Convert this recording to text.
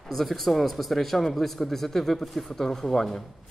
Зафіксовано спостерігачами близько 10 випадків фотографування.